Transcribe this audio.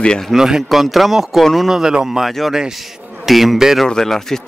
Días. Nos encontramos con uno de los mayores timberos de las fiestas.